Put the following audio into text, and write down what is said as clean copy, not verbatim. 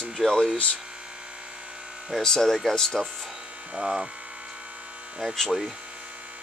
Some jellies. Like I said, I got stuff actually.